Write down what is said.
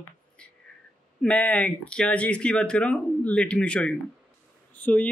मैं क्या चीज़ की बात कर रहा हूँ, let me show you. So ये।